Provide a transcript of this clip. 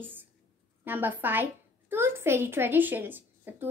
Number 5. Tooth Fairy Traditions. The